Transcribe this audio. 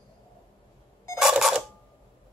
(no speech)